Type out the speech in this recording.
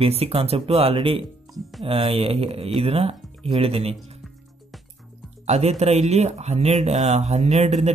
Basic concept already ಇದನ್ನು ಹೇಳಿದ್ದೀನಿ. ಅದೇ ಥರ ಇಲ್ಲಿ 12ರಿಂದ.